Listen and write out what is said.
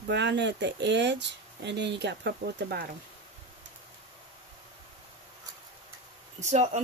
Brown at the edge, and then you got purple at the bottom. So I'm